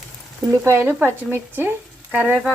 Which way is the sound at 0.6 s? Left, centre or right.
Right.